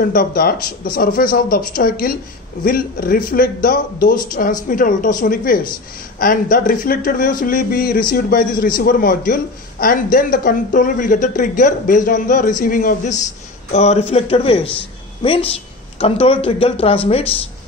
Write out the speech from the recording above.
Of that, the surface of the obstacle will reflect those transmitted ultrasonic waves, and that reflected waves will be received by this receiver module, and then the controller will get a trigger based on the receiving of this reflected waves. Means control trigger transmits.